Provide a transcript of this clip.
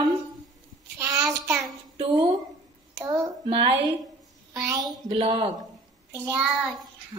Welcome to my blog. Blog.